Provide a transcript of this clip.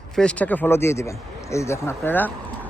পেজটাকে ফলো দিয়ে দিবেন। এই দেখুন আপনারা।